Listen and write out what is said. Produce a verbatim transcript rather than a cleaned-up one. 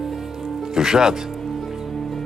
Kürşat.